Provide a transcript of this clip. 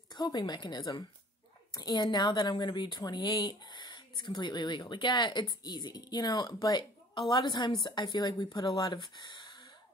Coping mechanism. And now that I'm going to be 28, it's completely legal to get. It's easy, you know, but a lot of times I feel like we put a lot of